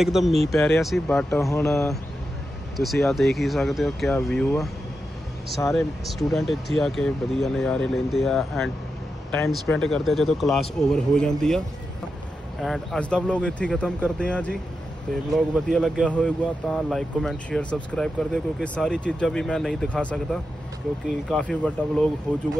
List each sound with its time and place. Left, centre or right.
0.0 s speech: centre
5.7 s speech: centre